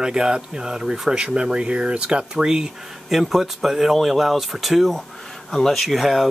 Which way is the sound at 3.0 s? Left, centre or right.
Centre.